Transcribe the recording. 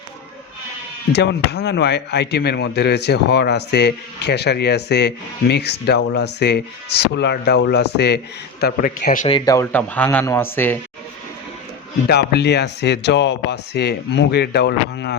যেমন ভাঙানো আইটেমের মধ্যে রয়েছে হর আছে, খেসারি আছে, মিক্সড ডাউল আছে, ছোলার ডাউল আছে, তারপরে খেসারির ডাউলটা ভাঙানো আছে, ডাবলি আছে, জব আছে, মুগের ডাউল ভাঙা।